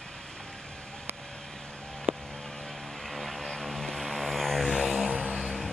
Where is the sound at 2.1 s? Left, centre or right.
Right.